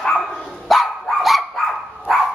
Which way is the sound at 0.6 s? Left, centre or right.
Centre.